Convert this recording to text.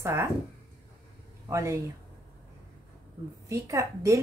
Olha aí. Fica